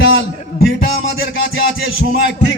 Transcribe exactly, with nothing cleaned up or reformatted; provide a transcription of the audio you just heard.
Data আমাদের কাছে আছে, সময় ঠিক।